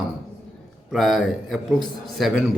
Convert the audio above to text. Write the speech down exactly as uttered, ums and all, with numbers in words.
প্রায় approx seven.